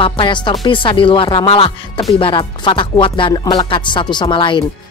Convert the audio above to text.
Pers terpisah di luar Ramallah, tepi barat. Fatah kuat dan melekat satu sama lain.